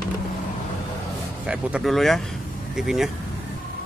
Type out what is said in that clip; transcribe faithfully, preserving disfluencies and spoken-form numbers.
Saya putar dulu ya T V-nya.